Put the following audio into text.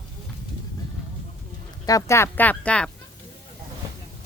กราบกราบกราบกราบ